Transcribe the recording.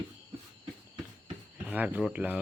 હાર રોટલા.